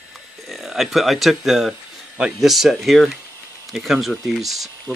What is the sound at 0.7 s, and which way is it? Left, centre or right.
Speech, centre.